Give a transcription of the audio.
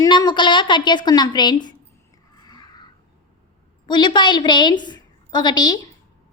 చిన్న ముక్కలుగా కట్ చేసుకుందాం ఫ్రెండ్స్. ఉల్లిపాయలు ఫ్రెండ్స్ ఒకటి.